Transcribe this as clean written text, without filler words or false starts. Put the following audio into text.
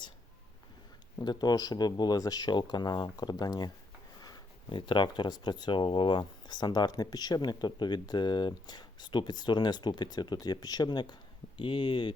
Для того, щоб була защолка на кардані і трактора спрацьовувала, стандартний підшипник, тобто від ступиць сторони ступиці тут є підшипник і.